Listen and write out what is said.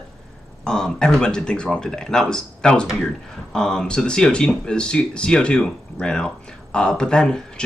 Everyone did things wrong today, and that was weird. So the CO2 ran out, but then.